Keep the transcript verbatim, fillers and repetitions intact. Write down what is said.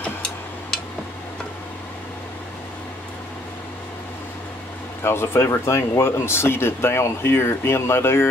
Because if everything wasn't seated down here in that area,